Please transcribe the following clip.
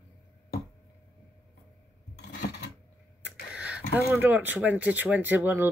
I wonder what 2021 will